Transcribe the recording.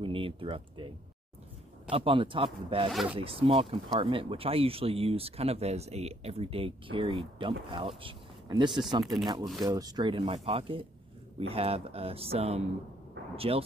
We need throughout the day. Up on the top of the bag, there's a small compartment, which I usually use kind of as a everyday carry dump pouch. And this is something that will go straight in my pocket. We have some gel.